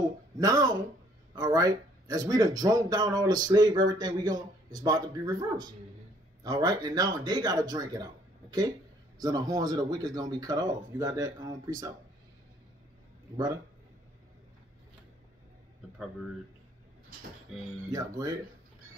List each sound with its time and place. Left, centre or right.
0.4 s a man's voice: centre
17.8 s a man's voice: centre